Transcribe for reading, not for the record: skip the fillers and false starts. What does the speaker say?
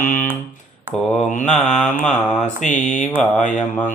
ఓం నమః శివాయ.